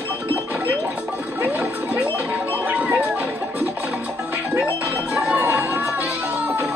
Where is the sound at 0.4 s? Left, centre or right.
Right.